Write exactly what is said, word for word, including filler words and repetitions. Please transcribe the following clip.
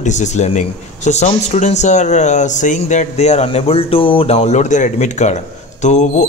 This is learning. So some students are uh, saying that they are unable to download their admit card. तो वो।